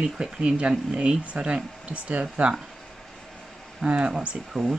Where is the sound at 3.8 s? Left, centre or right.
Right.